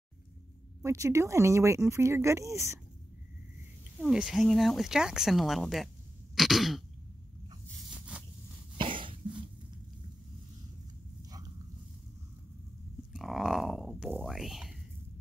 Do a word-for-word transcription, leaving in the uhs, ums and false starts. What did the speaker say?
What you doing? Are you waiting for your goodies? I'm just hanging out with Jackson a little bit. Oh, boy.